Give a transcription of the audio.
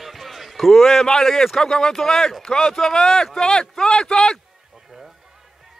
Cool, weiter geht's. Komm, komm, komm, zurück. Komm zurück, zurück, zurück, zurück. Okay.